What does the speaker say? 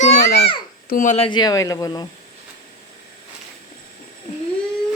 तू मला जेवायला बनव.